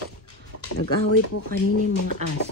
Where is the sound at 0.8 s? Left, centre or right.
Left.